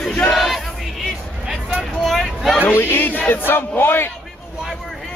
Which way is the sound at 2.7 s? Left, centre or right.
Left.